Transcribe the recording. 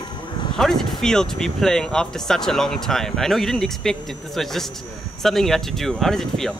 How does it feel to be playing after such a long time? I know you didn't expect it. This was just something you had to do. How does it feel?